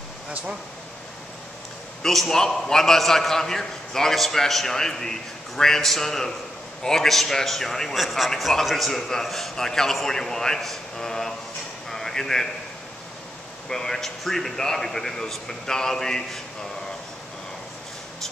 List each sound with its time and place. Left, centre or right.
2.0 s a man's voice: centre
8.0 s a man's voice: centre
11.9 s a sound: centre
13.7 s a man's voice: centre